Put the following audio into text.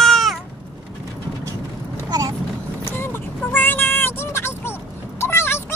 What else? And Moana, give me the ice cream. Give my ice cream.